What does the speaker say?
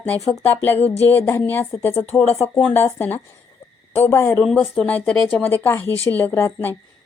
नाही. फक्त आपल्या जे धान्य असतं त्याचा थोडासा कोंडा असतो ना, तो बाहेरून बसतो, नाहीतर याच्यामध्ये काही शिल्लक राहत नाही.